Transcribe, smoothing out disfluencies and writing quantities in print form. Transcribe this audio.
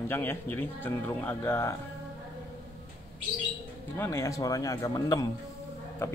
Panjang ya, jadi cenderung agak gimana ya, suaranya agak mendem. Tapi